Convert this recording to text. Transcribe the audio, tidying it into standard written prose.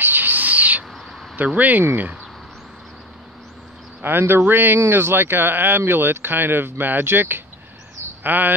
The ring. And the ring is like an amulet kind of magic.